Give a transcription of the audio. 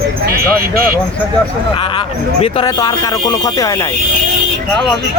গাড়িটা রং সাইডে আসছে না। ভিতরে তো আর কারো কোনো ক্ষতি হয় নাই? স্বাভাবিক।